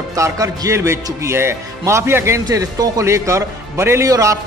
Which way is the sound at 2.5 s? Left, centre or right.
Right.